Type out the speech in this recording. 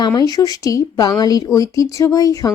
জামাই ষষ্ঠী বাঙালির ঐতিহ্যবাহী।